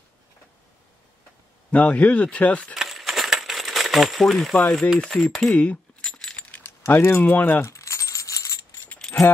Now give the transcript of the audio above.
Now here's a test of 45 ACP. I didn't want to have